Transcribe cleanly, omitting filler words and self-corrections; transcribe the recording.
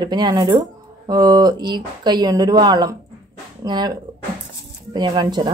ഇപ്പം ഞാനൊരു ഈ കൈ കൊണ്ടൊരു വാളം ഇങ്ങനെ ഇപ്പം ഞാൻ കാണിച്ചു തരാം.